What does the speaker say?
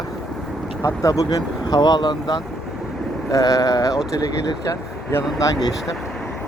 Hatta bugün havaalanından otele gelirken yanından geçtim.